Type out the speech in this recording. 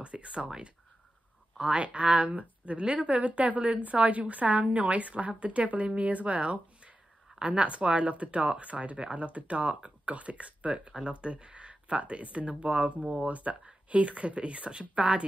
Gothic side. I am the little bit of a devil inside. You will say I'm nice, but I have the devil in me as well. And that's why I love the dark side of it. I love the dark Gothic book. I love the fact that it's in the wild moors, that Heathcliff is such a baddie.